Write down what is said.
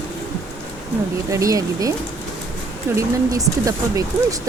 ನೋಡಿ, ರೆಡಿಯಾಗಿದೆ. ನೋಡಿ, ನನಗೆ ಇಷ್ಟು ದಪ್ಪ ಬೇಕು, ಇಷ್ಟು.